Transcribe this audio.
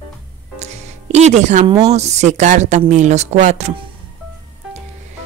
Y dejamos secar también los 4.